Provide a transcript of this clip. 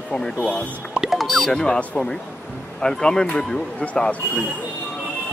For me to ask. Can you ask for me? I'll come in with you. Just ask, please.